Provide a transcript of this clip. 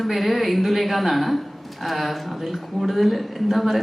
പേര് ഇന്ദുലേഖ എന്നാണ്. അതിൽ കൂടുതൽ എന്താ പറയുക.